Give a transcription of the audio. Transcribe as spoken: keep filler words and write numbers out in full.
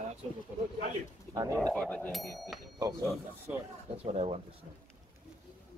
Oh, sorry. That's what I want to say.